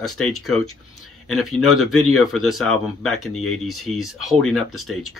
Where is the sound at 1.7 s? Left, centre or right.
Left.